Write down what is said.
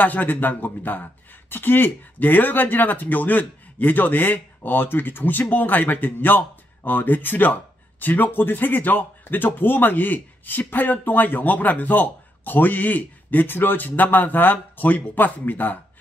하셔야 된다는 겁니다. 특히 뇌혈관 질환 같은 경우는 예전에 좀 이렇게 종신보험 가입할 때는요, 뇌출혈 질병코드 3개죠. 근데 저 보험왕이 18년 동안 영업을 하면서 거의 뇌출혈 진단받은 사람 거의 못 봤습니다.